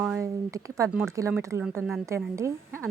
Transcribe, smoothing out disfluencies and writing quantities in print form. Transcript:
ఇంటికి 13 కిలోమీటర్లు ఉంటుంది అంతేనండి.